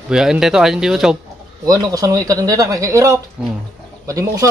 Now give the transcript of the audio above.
Buyain dito, ayun di YouTube. Bueno, kasano ikat hindi na, kay irot. Madi mo usap.